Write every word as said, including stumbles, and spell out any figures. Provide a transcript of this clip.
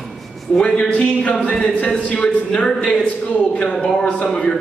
When your teen comes in and says to you, it's nerd day at school, can I borrow some of your